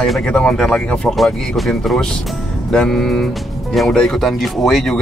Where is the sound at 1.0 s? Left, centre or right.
Centre.